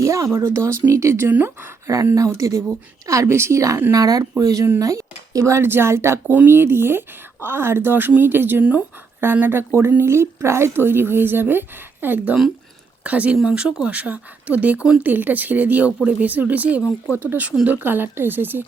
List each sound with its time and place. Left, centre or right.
0.0 s a sound: right
0.3 s a woman's voice: right
3.9 s a woman's voice: right; by 13.3 s centre
13.3 s speech: centre
16.8 s speech: left
17.2 s speech: right